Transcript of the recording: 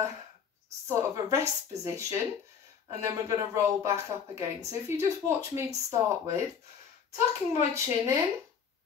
sort of a rest position, and then we're going to roll back up again. So if you just watch me to start with, tucking my chin in,